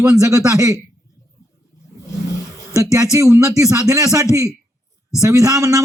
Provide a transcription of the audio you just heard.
जीवन जगत आहे, तर त्याची उन्नती साधण्यासाठी संविधान.